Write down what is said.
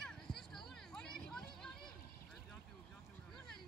Bien Théo, bien Théo.